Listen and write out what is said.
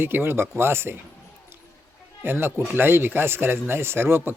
ही केवळ बकवास आहे. यांना कुठलाही विकास करायचा नाही. सर्व पक्ष.